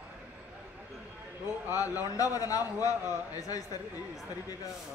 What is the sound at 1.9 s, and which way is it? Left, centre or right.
A man's voice, left.